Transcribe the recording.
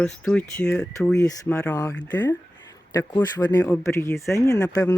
Ростуть туї смарагди. Також вони обрізані. Напевно,